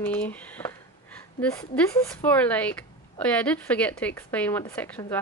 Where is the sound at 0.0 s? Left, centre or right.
Centre.